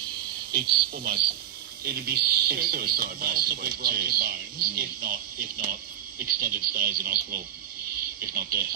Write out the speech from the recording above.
It's almost, it'd be suicide, multiple broken bones, if not extended stays in hospital, if not death.